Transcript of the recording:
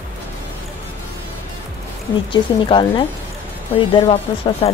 नीचे से निकालना है और इधर वापस फंसा।